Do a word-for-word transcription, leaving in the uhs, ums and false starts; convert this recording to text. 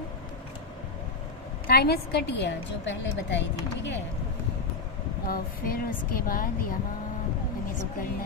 Thymus cut गया जो पहले बताई थी, ठीक है। और फिर उसके बाद यहाँ हमें तो करना।